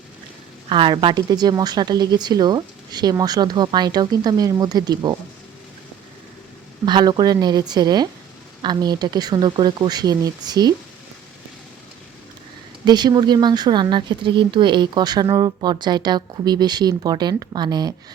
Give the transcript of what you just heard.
আর বাটিতে যে মশলাটা লেগেছিল সেই মশলা ধোয়া পানিটাও কিন্তু আমি এর মধ্যে দিব। ভালো করে নেড়ে ছেড়ে আমি এটাকে সুন্দর করে কষিয়ে নিচ্ছি। দেশি মুরগির মাংস রান্নার ক্ষেত্রে কিন্তু এই কষানোর পর্যায়টা খুবই বেশি ইম্পর্ট্যান্ট, মানে।